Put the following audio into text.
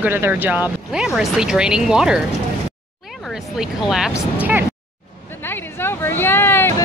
Good at their job. Glamorously draining water. Glamorously collapsed tent. The night is over, yay!